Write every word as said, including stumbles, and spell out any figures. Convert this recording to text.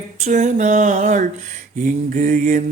நாள் இங்கு.